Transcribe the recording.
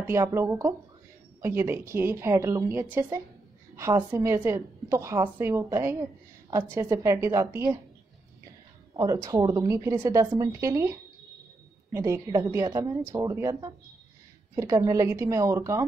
आती है आप लोगों को। और ये देखिए, ये फेंट लूँगी अच्छे से हाथ से, मेरे से तो हाथ से ही होता है ये, अच्छे से फेंटी जाती है। और छोड़ दूँगी फिर इसे 10 मिनट के लिए। ये देखिए, ढक दिया था मैंने, छोड़ दिया था। फिर करने लगी थी मैं और काम।